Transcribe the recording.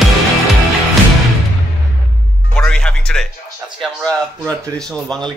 What are we having today? আজকে আমরা পুরো ট্রেডিশনাল বাঙালি।